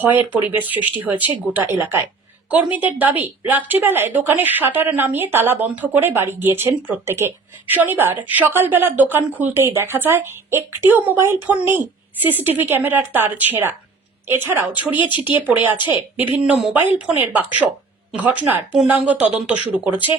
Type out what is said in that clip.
ভয়ের পরিবেশ সৃষ্টি হয়েছে গোটা এলাকায়। কর্মীদের দাবি, রাত্রিবেলায় দোকানের শাটার নামিয়ে তালা বন্ধ করে বাড়ি গিয়েছেন প্রত্যেকে। শনিবার সকালবেলা দোকান খুলতেই দেখা যায় একটিও মোবাইল ফোন নেই, সিসিটিভি ক্যামেরার তার ছেঁড়া। এছাড়াও ছড়িয়ে ছিটিয়ে পড়ে আছে বিভিন্ন মোবাইল ফোনের বাক্স। ঘটনার পূর্ণাঙ্গ তদন্ত শুরু করেছে।